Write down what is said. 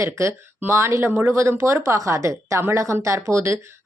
மாநிலம் முழுவதும் பொறுப்பாகாது. தமிழகம் தற்போது.